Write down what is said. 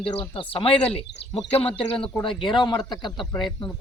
ಹೊಂದಿರುವಂಥ ಸಮಯದಲ್ಲಿ ಮುಖ್ಯಮಂತ್ರಿಗಳನ್ನು ಕೂಡ ಘೇರಾವ್ ಮಾಡ್ತಕ್ಕಂಥ ಪ್ರಯತ್ನ.